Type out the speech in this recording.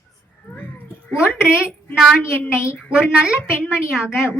ஒன்று, நான் என்னை ஒரு நல்ல பெண்மணியாக.